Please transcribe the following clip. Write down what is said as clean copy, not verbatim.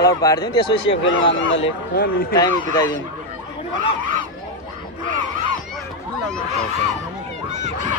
Out पारिदिउँ, त्यसपछि save खेल्नु आनन्दले टाइम बिताइदिउँ।